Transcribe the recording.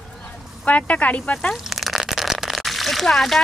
কয়েকটা কারি পাতা, একটু আদা।